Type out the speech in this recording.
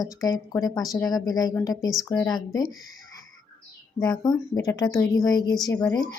Subscribe করে পাশে থাকা বেল আইকনটা প্রেস করে রাখবে। দেখো, বেটারটা তৈরি হয়ে গিয়েছে। এবারে।